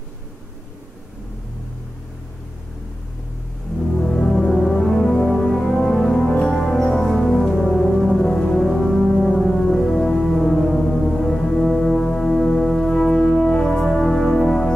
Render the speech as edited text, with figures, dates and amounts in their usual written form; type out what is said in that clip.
(no speech)